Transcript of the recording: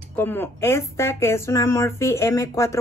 Como esta, que es una Morphe M4.